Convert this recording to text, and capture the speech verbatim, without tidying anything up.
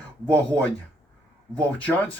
Вогонь Вовчанськ.